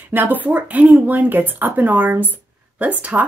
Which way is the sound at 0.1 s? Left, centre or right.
Right.